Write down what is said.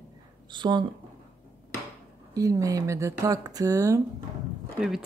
Son ilmeğimi de taktım ve bitirdim.